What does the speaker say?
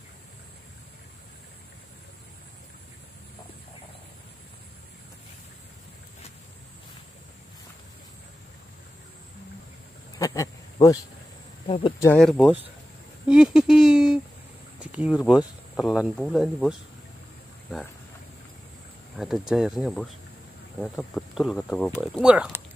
Bos, dapat jair bos. Hihihi. Cikiwir bos, telan pula ini bos. Nah, ada jairnya bos. Ternyata betul kata bapak itu. Wah.